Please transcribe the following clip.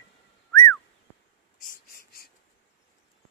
(no speech)